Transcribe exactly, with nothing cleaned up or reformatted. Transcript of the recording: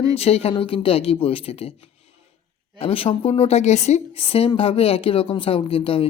সেইখানেও কিন্তু একই পরিস্থিতি। আমি সম্পূর্ণটা গেছি, সেমভাবে একই রকম সাউন্ড কিন্তু আমি।